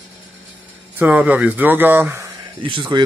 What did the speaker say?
Cena naprawy jest droga i wszystko.